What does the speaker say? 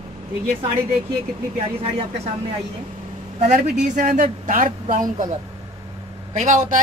एक ये साड़ी देखिए, कितनी प्यारी साड़ी आपके सामने आई है। कलर भी डिसेंट है, dark brown colour. कई बार होता है।